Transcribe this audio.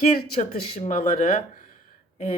Fikir çatışmaları.